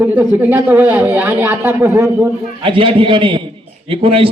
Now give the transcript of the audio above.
तुमचं शिकण्याचं वय आहे आणि आतापासून आज या ठिकाणी 19.